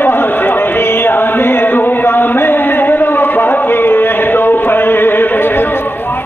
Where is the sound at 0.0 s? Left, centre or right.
Left.